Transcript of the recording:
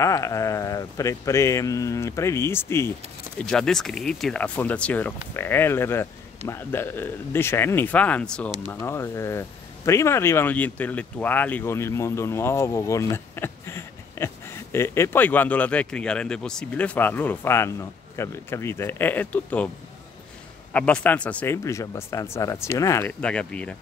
Previsti e già descritti dalla Fondazione Rockefeller, ma decenni fa, insomma, no? Prima arrivano gli intellettuali con il mondo nuovo, e poi quando la tecnica rende possibile farlo, lo fanno, capite? È tutto abbastanza semplice, abbastanza razionale da capire.